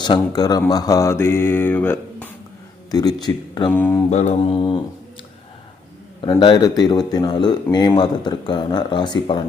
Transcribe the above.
சங்கர மகாதேவ. திருச்சிற்றம்பலம். 2024 மே மாதத்திற்கான ராசி பலன்.